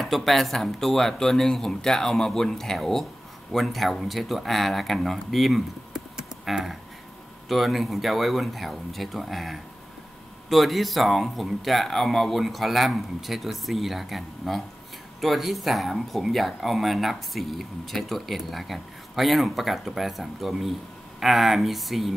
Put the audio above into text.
ตัวแปร 3 ตัว ตัวหนึ่งผมจะเอามาวนแถว วนแถวผมใช้ตัว r แล้วกันเนาะ dim r ตัวหนึ่งผมจะเอาไว้วนแถวผมใช้ตัว r ตัวที่ 2 ผมจะเอามาวนคอลัมน์ผมใช้ตัว c แล้วกันเนาะ ตัวที่ 3 ผมอยากเอามานับสี ผมใช้ตัว n แล้วกัน เพราะฉะนั้นผมประกาศตัวแปร 3 ตัวมี r มี c.